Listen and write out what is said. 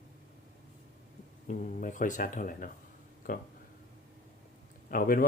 ไม่ค่อยชัดเท่าไหร่เนาะก็ เอาเป็นว่า